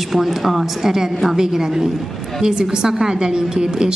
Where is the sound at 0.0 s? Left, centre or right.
Centre.